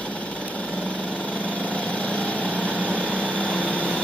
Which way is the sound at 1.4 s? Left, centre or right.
Left.